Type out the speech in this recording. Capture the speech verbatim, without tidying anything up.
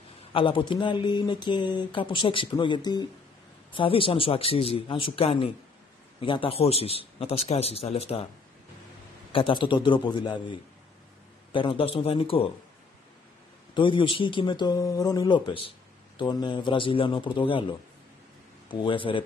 Αλλά από την άλλη είναι και κάπως έξυπνο, γιατί θα δεις αν σου αξίζει, αν σου κάνει για να τα χώσεις, να τα σκάσεις τα λεφτά. Κατά αυτόν τον τρόπο δηλαδή, παίρνοντας τον δανεικό. Το ίδιο ισχύει και με τον Ρόνι Λόπες, τον Βραζιλιάνο Πορτογάλο, που έφερε.